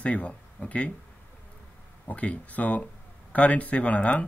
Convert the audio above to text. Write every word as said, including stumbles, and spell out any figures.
Server. Okay, okay, so current server na run.